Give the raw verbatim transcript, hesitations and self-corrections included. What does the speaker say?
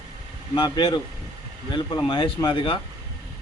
నా పేరు వేలుపల మహేష్ మాదిగా.